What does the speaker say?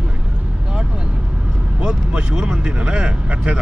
बहुत मशहूर मंदिर है ना इत्थे।